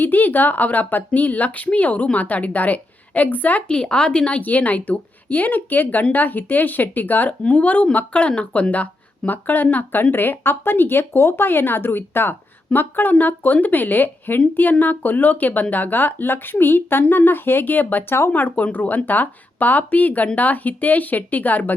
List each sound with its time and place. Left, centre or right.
0.0 s speech: left
3.7 s speech: centre; by 21.7 s left